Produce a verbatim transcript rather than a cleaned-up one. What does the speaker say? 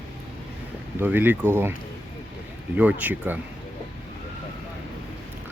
До великого льотчика.